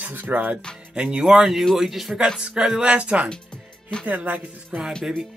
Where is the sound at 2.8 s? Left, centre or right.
Right.